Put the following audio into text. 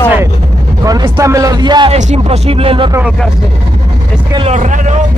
Con esta melodía es imposible no revolcarse. Es que lo raro.